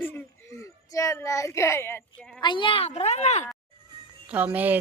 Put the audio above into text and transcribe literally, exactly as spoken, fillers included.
ચલા ગયા. અહીંયા આભરો ના. તો અમે.